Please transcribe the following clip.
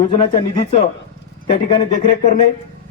योजनाच्या निधीचं त्या ठिकाणी देखरेख करणे.